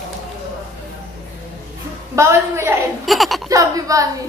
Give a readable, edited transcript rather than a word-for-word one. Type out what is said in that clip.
Bawal nguyain. Chubby Bunny.